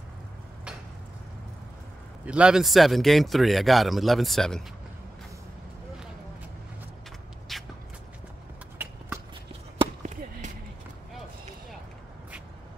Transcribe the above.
11-7, game three. I got him, 11-7.